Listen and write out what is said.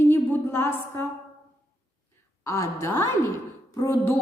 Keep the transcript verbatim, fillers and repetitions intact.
Будь ласка. А далі продовжуємо.